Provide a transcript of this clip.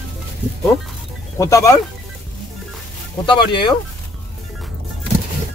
어? 꽃다발? 꽃다발이에요?